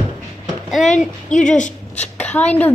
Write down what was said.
And then you just kind of